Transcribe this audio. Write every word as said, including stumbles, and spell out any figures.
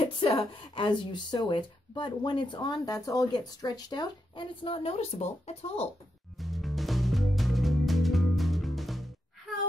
Uh, as you sew it, but when it's on, that's all gets stretched out and it's not noticeable at all. How